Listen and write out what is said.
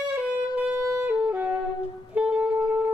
(no speech)